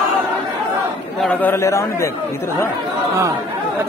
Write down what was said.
त्यहाँबाट गएर लिएर आउनु, ब्याग भित्र छ।